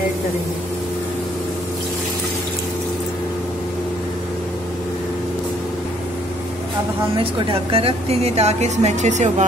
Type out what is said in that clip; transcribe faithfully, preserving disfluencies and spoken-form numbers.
Add करेंगे। अब हम इसको ढककर रख देंगे ताकि इसमें अच्छे से उबाल।